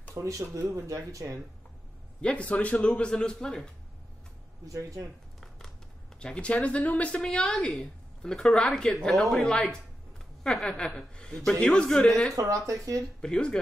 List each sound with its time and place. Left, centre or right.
0.1 s speech: right
2.2 s a woman's voice: centre
4.6 s speech: right
6.1 s a woman's voice: centre
12.4 s speech: right
13.2 s a woman's voice: centre